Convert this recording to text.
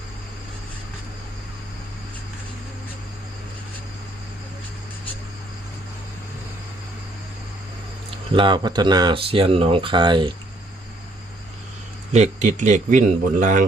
ลาวพัฒนาเซียนหนองคาย เลขติดเลขวิ่นบนล่าง